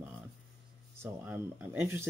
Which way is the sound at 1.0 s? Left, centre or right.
Centre.